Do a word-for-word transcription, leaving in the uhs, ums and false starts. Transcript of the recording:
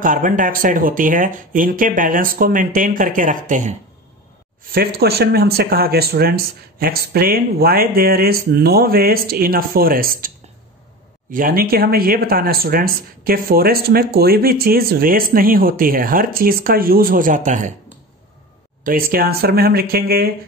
Carbon dioxide होती है, इनके बैलेंस को मेंटेन करके रखते हैं। फिफ्थ क्वेश्चन में हमसे कहा गया students, explain why there is no waste in a forest. यानी कि हमें यह बताना स्टूडेंट्स कि फॉरेस्ट में कोई भी चीज वेस्ट नहीं होती है, हर चीज का यूज हो जाता है। तो इसके आंसर में हम लिखेंगे।